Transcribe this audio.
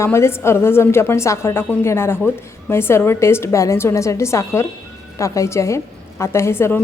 यामध्येच अर्धा चमचा आपण साखर टाकून घेणार आहोत, म्हणजे सर्व टेस्ट बॅलन्स होण्यासाठी साखर टाकायची आहे. आता हे सर्व.